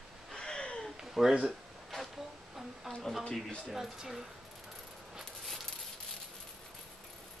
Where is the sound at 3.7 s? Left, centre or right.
Centre.